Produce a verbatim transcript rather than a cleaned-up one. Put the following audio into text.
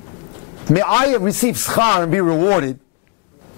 May I receive schar and be rewarded.